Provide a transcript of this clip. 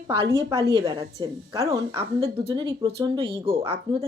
পালিয়ে পালিয়ে বেড়াচ্ছেন, কারণ আপনাদের দুজনেরই প্রচণ্ড ইগো। আপনিও।